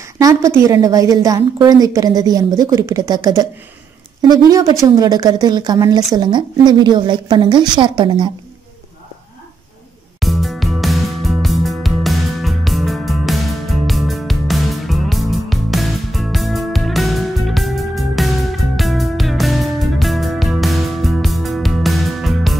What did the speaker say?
42 வயதில்தான் குழந்தை பிறந்தது என்பது குறிப்பிடத்தக்கது. இந்த வீடியோ பற்றி உங்களோட கருத்துக்கள் கமெண்ட்ல சொல்லுங்க. இந்த வீடியோவை லைக் பண்ணுங்க, ஷேர் பண்ணுங்க.